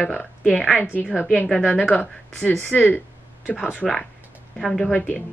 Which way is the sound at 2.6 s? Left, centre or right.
Left.